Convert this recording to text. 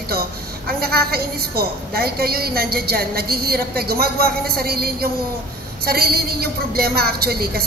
Ito, ang nakakainis po, dahil kayo'y nandiyan dyan, naghihirap kayo, gumagawa kayo ng sarili ninyong problema actually, kasi.